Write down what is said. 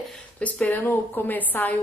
Tô esperando começar.